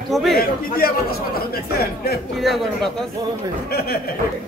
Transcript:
কবি কি দিয়ে বাতাস দেখছেন? কি দিয়ে করেন বাতাস?